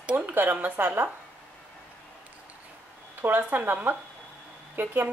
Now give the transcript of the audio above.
Spoon गरम मसाला, थोड़ा सा नमक, क्योंकि हमने।